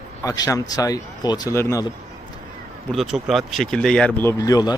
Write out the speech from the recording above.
Akşam çay poğaçalarını alıp burada çok rahat bir şekilde yer bulabiliyorlar.